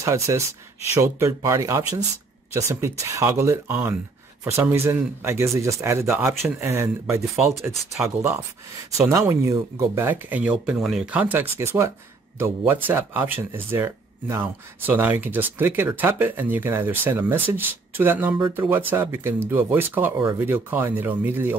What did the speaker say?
How it says show third-party options, just simply toggle it on. For some reason, I guess they just added the option and by default it's toggled off. So now when you go back and you open one of your contacts, guess what? The WhatsApp option is there now. So now you can just click it or tap it and you can either send a message to that number through WhatsApp, you can do a voice call or a video call, and it'll immediately